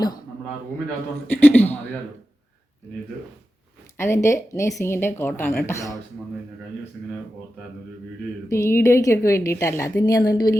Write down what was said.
നമ്മുടെ ആ റൂമിൻ്റെ അകത്തോണ്ട് കാരണം അറിയാലോ. പിന്നെ ഇത് അതെൻ്റെ നേഴ്സിങ്ങിൻ്റെ കോട്ടാണ് കേട്ടോ. ആവശ്യം വന്നു കഴിഞ്ഞാൽ കഴിഞ്ഞ ദിവസം ഇങ്ങനെ ഓർത്തായിരുന്നു ഒരു വീഡിയോ ചെയ്തു. വീഡിയോയ്ക്കൊക്കെ വേണ്ടിയിട്ടല്ല, അതിന് ഞാൻ വലിയ.